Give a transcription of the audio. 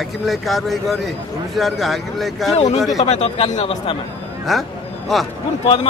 हाकिमलाई कारवाही गरे, भूमिचारको हाकिमलाई कारवाही गरे। तपाईँ तत्कालीन अवस्थामा कुन पदमा?